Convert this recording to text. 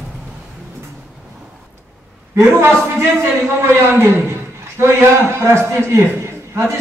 Беру вас свидетелей, о мои ангелы, что я простил их. Хадис.